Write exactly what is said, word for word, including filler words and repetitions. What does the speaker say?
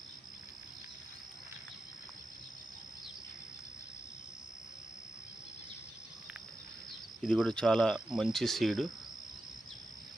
ఇది కూడా చాలా మంచి సీడు.